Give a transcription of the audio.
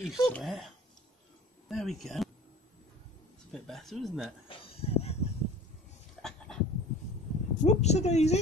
Used to it. There we go. It's a bit better, isn't it? Whoops a daisy.